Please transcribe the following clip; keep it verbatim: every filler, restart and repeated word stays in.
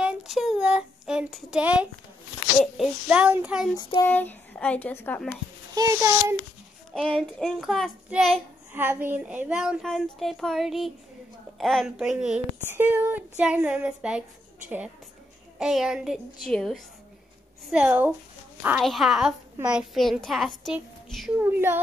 Chula, and today it is Valentine's Day. I just got my hair done, and in class today, having a Valentine's Day party. I'm bringing two ginormous bags of chips and juice. So I have my fantastic Chula.